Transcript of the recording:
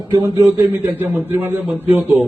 मुख्यमंत्री होते, मी त्यांच्या मंत्रिमंडळात मंत्री होतो.